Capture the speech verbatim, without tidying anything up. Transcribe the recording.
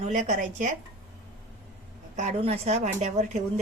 करायच्या आहेत. काढून अशा भांड्यावर ठेवून.